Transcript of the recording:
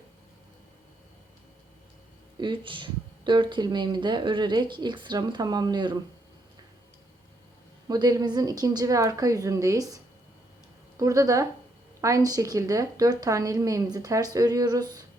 3, 4 ilmeğimi de örerek ilk sıramı tamamlıyorum. Modelimizin ikinci ve arka yüzündeyiz. Burada da aynı şekilde 4 tane ilmeğimizi ters örüyoruz.